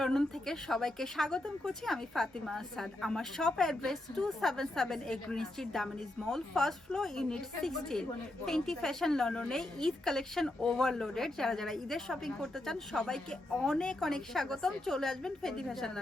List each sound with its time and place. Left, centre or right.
0.0 s a woman's voice: centre